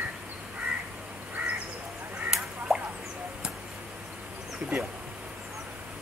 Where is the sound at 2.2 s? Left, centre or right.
Centre.